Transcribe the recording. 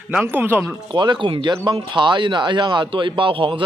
Nang kum 98 bang pha in ah, a hiang a tua i pau khawng za